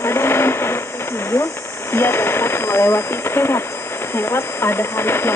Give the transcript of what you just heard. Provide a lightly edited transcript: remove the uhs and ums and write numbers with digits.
Pada malam ke-27, ia dapat melewati Serap pada hari.